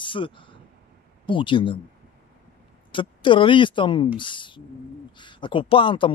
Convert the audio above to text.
С Путиным, террористом, с оккупантом.